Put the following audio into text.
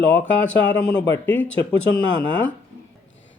లోకాచారమును బట్టి చెప్పుచున్నానా?